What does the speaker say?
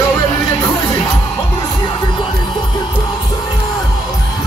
Y'all ready to get crazy? I'm gonna see everybody fucking bouncing!